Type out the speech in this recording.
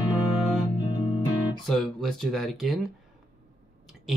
So let's do that again.